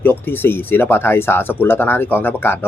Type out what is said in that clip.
ยกที่ 4 ศิลปะไทยสาสกุลรัตนที่กองทัพอากาศ